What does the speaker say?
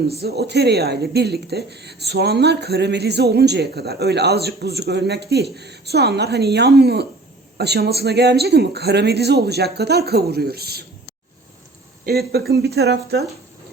O tereyağı ile birlikte soğanlar karamelize oluncaya kadar, öyle azıcık buzcuk ölmek değil. Soğanlar hani yanma aşamasına gelmeyecek ama karamelize olacak kadar kavuruyoruz. Evet, bakın bir tarafta.